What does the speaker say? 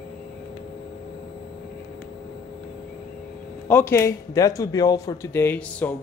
Okay, that would be all for today, so